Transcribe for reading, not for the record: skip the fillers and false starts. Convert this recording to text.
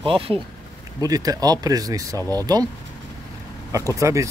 Kofu, budite oprezni sa vodom. Ako treba.